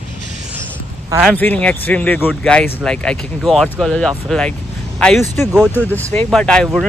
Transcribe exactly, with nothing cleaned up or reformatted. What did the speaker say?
I am feeling extremely good, guys. Like, I came to Arts College after, like, I used to go through this way, but I wouldn't.